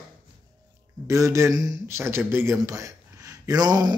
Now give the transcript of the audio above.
Building such a big empire. You know,